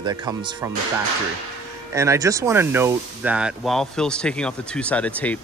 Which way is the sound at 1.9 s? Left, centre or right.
Centre.